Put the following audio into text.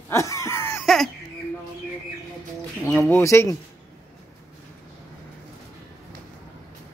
Mga busing.